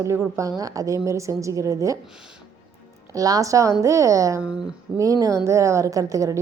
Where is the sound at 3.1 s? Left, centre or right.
Right.